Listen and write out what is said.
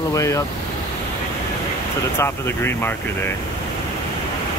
The way up to the top of the green marker there.